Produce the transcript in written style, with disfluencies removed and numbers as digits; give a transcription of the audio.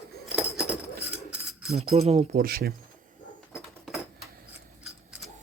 На кожному поршні.